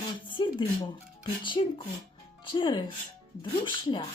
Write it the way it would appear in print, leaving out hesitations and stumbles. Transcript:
Процідимо печінку через друшляк.